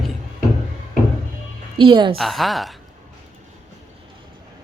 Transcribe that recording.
Yes. Aha.